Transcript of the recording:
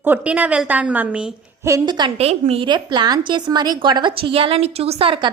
కొట్టినా వెళ్తాను మమ్మీ, ఎందుకంటే మీరే ప్లాన్ చేసి మరీ గొడవ చెయ్యాలని చూశారు కదా.